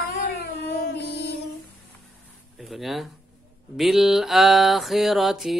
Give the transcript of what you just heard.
Mubin. Berikutnya bil akhirati.